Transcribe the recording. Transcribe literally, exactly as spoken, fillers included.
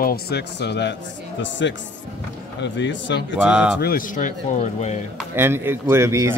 Twelve six, so that's the sixth of these. So it's, Wow. a, it's a really straightforward way. And it would it be easy?